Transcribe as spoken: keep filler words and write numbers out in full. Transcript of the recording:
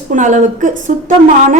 Spoon அளவுக்கு சுத்தமான.